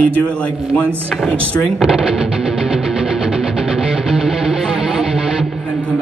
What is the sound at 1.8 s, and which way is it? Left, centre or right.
Speech, centre.